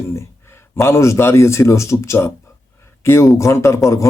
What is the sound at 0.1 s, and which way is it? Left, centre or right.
A man's voice, left.